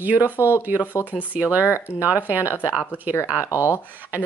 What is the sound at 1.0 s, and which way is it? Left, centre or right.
Speech, left.